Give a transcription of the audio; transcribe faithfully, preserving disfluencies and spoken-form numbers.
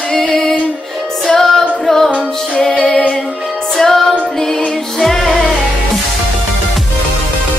Все громче, все ближе.